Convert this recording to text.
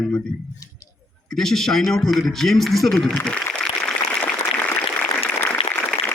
मध्ये ते असे शाईन आउट होत होते, जेम्स दिसत होते तिथं.